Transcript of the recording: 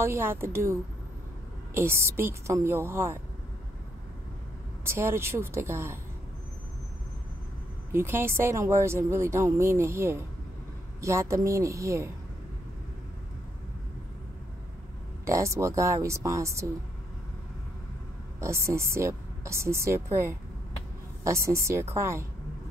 All you have to do is speak from your heart. Tell the truth to God. You can't say them words and really don't mean it here. You have to mean it here. That's what God responds to. A sincere prayer. A sincere cry.